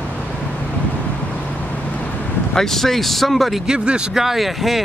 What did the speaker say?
I say, somebody give this guy a hand.